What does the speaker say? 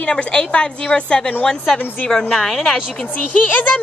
Number's A5071709, and as you can see, he is a